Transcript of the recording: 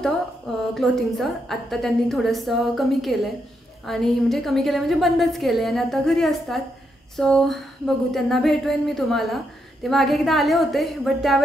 होतं क्लोथिंगचं, आत्ता त्यांनी थोडंसं कमी केलं आहे आणि म्हणजे कमी केलं म्हणजे बंदच केलं आहे आणि आता घरी असतात. सो बघू, त्यांना भेटवेन मी तुम्हाला. ते मागे एकदा आले होते, बट त्यावेळेस.